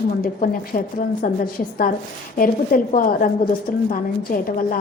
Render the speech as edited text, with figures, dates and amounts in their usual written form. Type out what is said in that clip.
ఉంది. పుణ్యక్షేత్రాలను సందర్శిస్తారు. ఎరుపు తెలుపు రంగు దుస్తులను దానం చేయటం వల్ల.